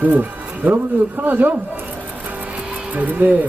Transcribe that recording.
여러분들 편하죠? 네, 근데.